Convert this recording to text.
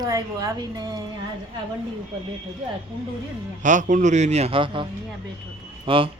આવ્યો, આવીને આ વંડી ઉપર બેઠો, જો આ કુંડું રહ્યું ને. હા, કુંડું રહ્યું ત્યાં, હા. ત્યાં બેઠો હતો. હા.